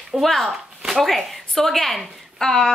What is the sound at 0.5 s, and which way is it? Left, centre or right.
A woman's voice, centre.